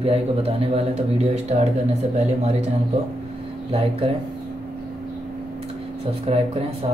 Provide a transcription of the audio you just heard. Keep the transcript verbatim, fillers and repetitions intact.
को बताने वाले हैं। तो वीडियो स्टार्ट करने से पहले हमारे चैनल को लाइक करें, सब्सक्राइब करें।